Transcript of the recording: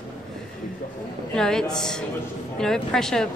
You know, it's, you know, pressure.